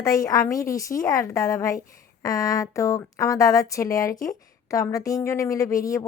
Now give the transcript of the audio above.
তাই আমি, ঋষি আর দাদাভাই, তো আমার দাদার ছেলে আর কি, তো আমরা তিনজনে মিলে বেরিয়ে।